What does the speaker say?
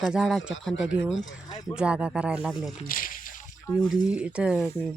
का झाडाच्या फांद्या घेऊन जागा करायला लागल्या ती. एवढी इथं.